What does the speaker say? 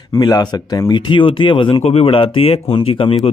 मिला सकते हैं। मीठी होती है, वजन को भी बढ़ाती है, खून की कमी को।